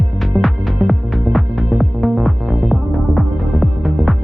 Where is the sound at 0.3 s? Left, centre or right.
Centre.